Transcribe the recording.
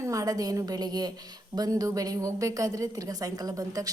ಮಾಡೋದೇನು, ಬೆಳಿಗ್ಗೆ ಬಂದು ಬೆಳಿಗ್ಗೆ ಹೋಗಬೇಕಾದ್ರೆ ತಿರ್ಗಾ ಸಾಯಂಕಾಲ ಬಂದ ತಕ್ಷಣ.